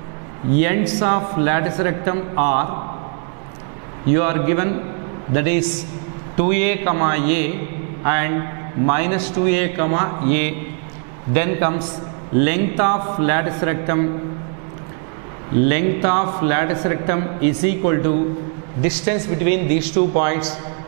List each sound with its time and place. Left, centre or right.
0.6 s speech: centre
4.1 s a man's voice: centre
15.6 s a man's voice: centre